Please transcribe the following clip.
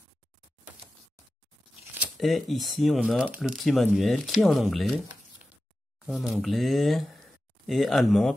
Et ici, on a le petit manuel qui est en anglais. En anglais et allemand.